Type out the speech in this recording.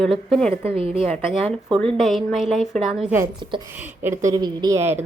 വെളുപ്പിനെടുത്ത video കേട്ടോ. ഞാൻ full day in my life ഇടാമെന്ന് വിചാരിച്ചിട്ട് എടുത്തൊരു വീഡിയോ ആയിരുന്നു.